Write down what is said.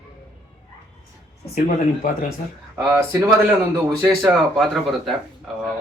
ಸಿನಿಮಾದ ನಿಮ್ಮ ಪಾತ್ರ ಸರ್? ಸಿನಿಮಾದಲ್ಲಿ ಒಂದೊಂದು ವಿಶೇಷ ಪಾತ್ರ ಬರುತ್ತೆ.